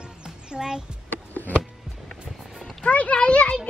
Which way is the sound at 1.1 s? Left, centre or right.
Left.